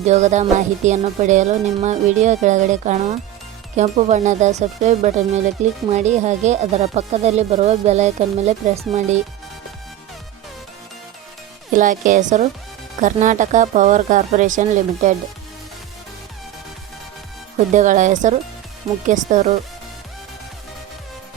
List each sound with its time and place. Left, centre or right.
0.0 s speech: centre
11.7 s speech: centre
17.7 s speech: centre